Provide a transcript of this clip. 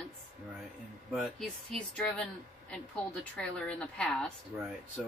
Right, but he's driven and pulled a trailer in the past. Right. So.